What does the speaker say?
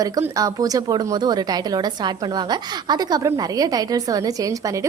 வரைக்கும் பூஜை போடும்போது ஒரு டைட்டிலோட ஸ்டார்ட் பண்ணுவாங்க. அதுக்கப்புறம் நிறைய டைட்டில்ஸை வந்து சேஞ்ச் பண்ணிட்டு.